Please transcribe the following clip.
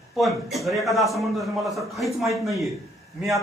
पण जर एखादा असं म्हणत असेल, मला सर काहीच माहित नाहीये, मी.